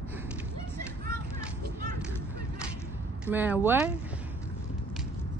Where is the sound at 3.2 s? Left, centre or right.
Centre.